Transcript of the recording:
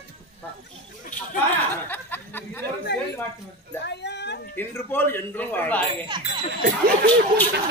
இன்று போல் என்றும் வாழ்க.